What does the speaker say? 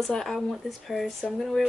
Was like, I want this purse, so I'm gonna wear it.